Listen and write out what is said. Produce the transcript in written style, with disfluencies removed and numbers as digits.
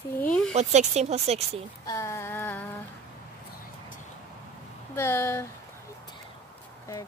What's 16 plus 16? The.